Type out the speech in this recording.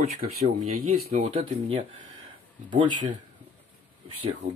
Почка все у меня есть, но вот это меня больше всех.